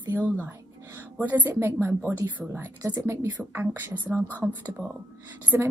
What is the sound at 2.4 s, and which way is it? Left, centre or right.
Speech, centre.